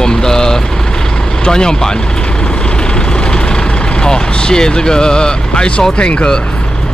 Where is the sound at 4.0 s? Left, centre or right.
Left.